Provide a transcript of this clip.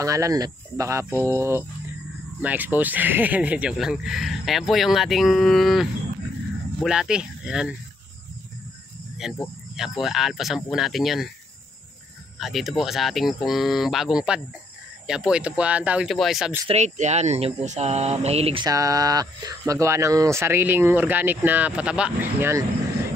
Pangalan at baka po ma-expose. Joke lang. Ayan po yung ating bulati. Ayan. Ayan po. Ayan po, alpasan po natin yan. Dito po sa ating pong bagong pad. Yan po, ito po ang tawag ito po ay substrate. Yan, yun po sa mahilig sa magawa ng sariling organic na pataba. Yan.